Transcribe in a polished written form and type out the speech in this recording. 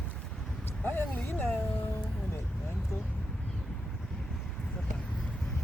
Ay, ang linaw. Ulit. One, two. Isa pa.